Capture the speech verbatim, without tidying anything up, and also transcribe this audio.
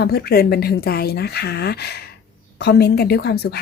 ความเพลิดเพลินบันเทิงใจนะคะ คอมเมนต์กันด้วยความสุภาพ